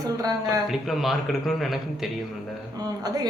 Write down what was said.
சொல்றாங்க. பப்ளிக்ல மார்க் எடுக்கணும்னு எனக்கும் தெரியும்ல. ம், அதான்.